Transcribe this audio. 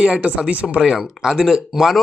ആയിട്ട് സതീശൻ പറയാണ്. അതിന്.